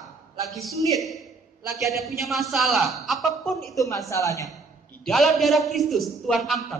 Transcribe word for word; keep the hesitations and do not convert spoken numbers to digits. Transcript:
Lagi sulit, lagi ada punya masalah, apapun itu masalahnya. Di dalam darah Kristus Tuhan angkat.